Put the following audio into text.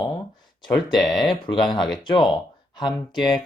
절대 불가능하겠죠? 함께.